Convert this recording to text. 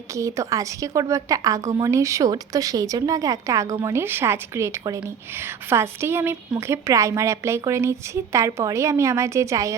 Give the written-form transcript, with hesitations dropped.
তো আজকে করব একটা আগমনের শ্যুট, তো সেই জন্য আগে একটা আগমনের সাজ ক্রিয়েট করে নিই। ফার্স্টেই আমি মুখে প্রাইমার অ্যাপ্লাই করে নিচ্ছি, তারপরে আমি আমার যে জায়গা।